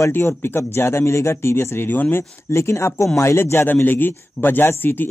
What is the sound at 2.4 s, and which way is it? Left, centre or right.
Speech, left.